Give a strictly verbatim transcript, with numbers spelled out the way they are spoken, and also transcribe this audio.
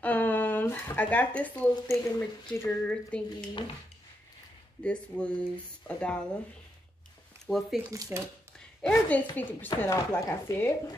Um, I got this little thingamajigger thingy. This was a dollar. Well, fifty cents. Everything's fifty percent off, like I said.